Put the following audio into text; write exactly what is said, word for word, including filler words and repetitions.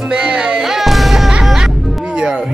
We are.